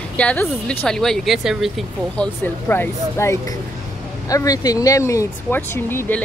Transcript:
Yeah, this is literally where you get everything for wholesale price. Like everything, name it, what you need.